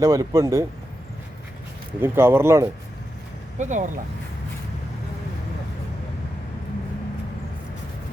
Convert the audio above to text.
വലിപ്പമുണ്ട്. ഇതും കവറിലാണ്. ഇപ്പൊ കവറില.